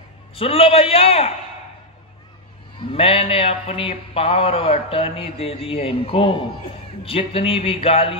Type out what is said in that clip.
सुन लो भैया, मैंने अपनी power of attorney दे दी है इनको। जितनी भी गाली।